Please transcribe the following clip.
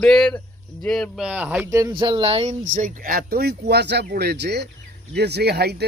যে high tension line, সেই এতই কুয়াশা পড়েছে যে সেই হাই।